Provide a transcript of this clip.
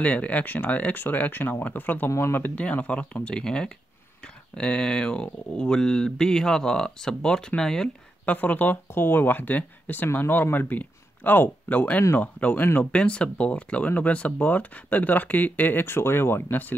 عليه reaction على X و reaction على Y، بفرضهم وين ما بدي، أنا فرضتهم زي هيك. وال B هذا support مايل بفرضه قوة واحدة اسمها normal B. أو لو انه pin support، لو انه pin support بقدر احكي AX و AY نفس.